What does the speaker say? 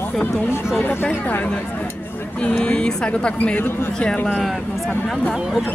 Eu tô um pouco apertada. E Sago tá com medo porque ela não sabe nadar. Opa.